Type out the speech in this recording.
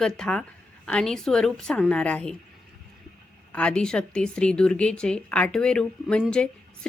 कथा आणि स्वरूप सांगणार आहे. आदिशक्ती श्री दुर्गेचे आठवे रूप म्हणजे.